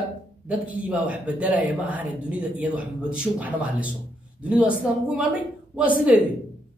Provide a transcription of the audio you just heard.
Dadkiibaa wax bedelaya, ma ahane dunida iyada wax ma bedesho, waxna ma hadliso. Dunida waa sidaan ugu imaanay, waa sideedii.